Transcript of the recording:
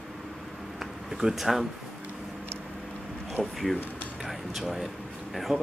A good time. Hope you guys enjoy it, and hope.